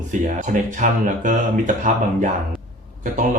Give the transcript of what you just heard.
เสีย connection แล้วก็มิตรภาพบางอย่าง ก็ต้อง